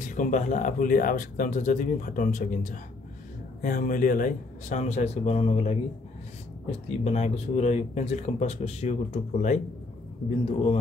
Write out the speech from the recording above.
कम्पासलाई आफूले आवश्यकता अनुसार जति पनि फटाउन सकिन्छ। यहाँ मैले यसलाई सानो साइजको बनाउनको लागि यति बनाएको छु र यो पेन्सिल कम्पासको सियोको टुप्पोलाई बिन्दु ओमा।